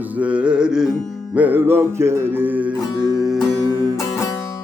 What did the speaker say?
Gözlerim, Mevlam kerimdir.